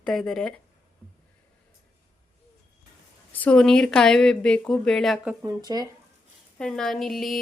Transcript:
ಇದ್ದಾರೆ. ಸೊ ನೀರು ಕಾಯಬೇಕು ಬೇಳೆ ಹಾಕೋಕ್ಕೆ ಮುಂಚೆ. ಆ್ಯಂಡ್ ನಾನಿಲ್ಲಿ.